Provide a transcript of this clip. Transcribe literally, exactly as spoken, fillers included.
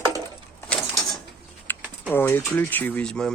О, і ключі візьмемо.